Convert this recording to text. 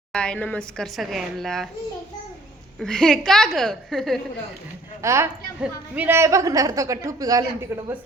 हाय, नमस्कार सगळ्यांना. का ग? आ? मी नाही बघणार तो का टोपी घालून तिकडं बस.